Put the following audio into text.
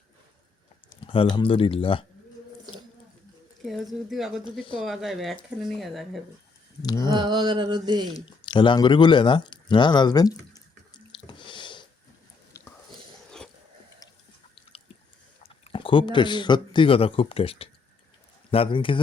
আলহামদুলিল্লাহ। কেউ যদি আবার যদি কোয়া যায় একখানে নিয়ে যায় খাইব। হ্যাঁ, আরো দেই। তাহলে আঙ্গুরি গুলে না না নাচবেন। খুব টেস্ট, সত্যি কথা, খুব টেস্ট। নাজমিন কিছু।